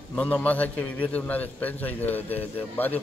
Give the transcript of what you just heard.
No nomás hay que vivir de una despensa y de varios.